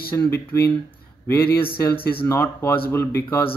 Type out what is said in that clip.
Between various cells is not possible because